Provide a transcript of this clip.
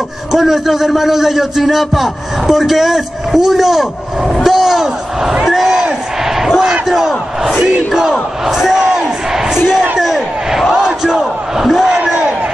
Con nuestros hermanos de Ayotzinapa, porque es 1, 2, 3, 4, 5, 6, 7, 8, 9.